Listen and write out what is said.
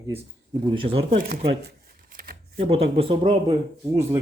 Є. Не буду зараз гортати, шукати. Я б так би собрав би вузлик.